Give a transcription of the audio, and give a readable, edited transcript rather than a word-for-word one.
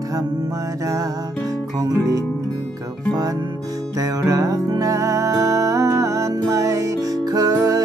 ธรรมดา ของลิ้นกับฟันแต่รักนั้นไม่เคย